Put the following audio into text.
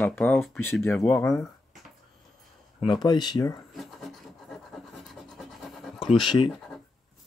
On n'a pas, vous puissiez bien voir, hein. On n'a pas ici, hein. Clocher.